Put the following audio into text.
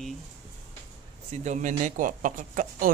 Si Dominic wa pa kakaon.